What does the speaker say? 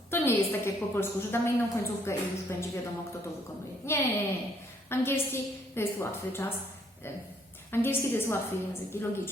To nie jest tak jak po polsku, że damy inną końcówkę i już będzie wiadomo, kto to wykonuje. Nie, nie, nie. Angielski to jest łatwy czas. Angielski to jest łatwy język i logiczny.